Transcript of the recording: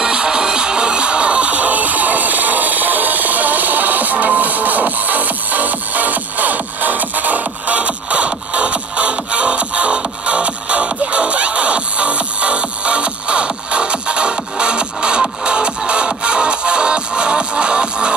(no speech)